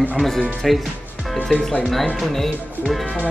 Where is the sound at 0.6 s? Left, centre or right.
Centre.